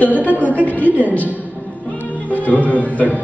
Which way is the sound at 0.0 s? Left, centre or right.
Left.